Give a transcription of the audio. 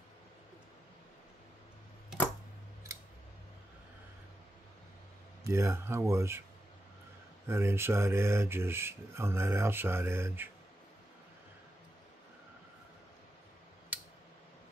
Yeah, I was. That inside edge is on that outside edge.